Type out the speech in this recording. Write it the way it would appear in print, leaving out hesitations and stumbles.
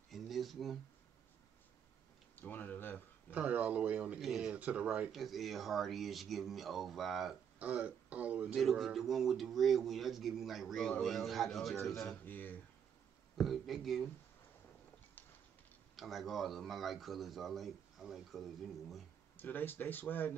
In this one. The one on the left. Yeah. Probably all the way on the end to the right. That's Ed Hardy-ish, giving me old vibe. All right, all the way to the right. Middle, The one with the red wing, that's giving me like red wing hockey jersey. Left. Yeah. But they give me. I like all of them. I like colors. I like colors anyway. So they swag.